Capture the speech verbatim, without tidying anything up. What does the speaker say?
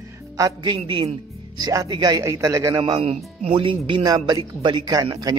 At gayon din, si Ate Guy ay talaga namang muling binabalik-balikan ang kanyang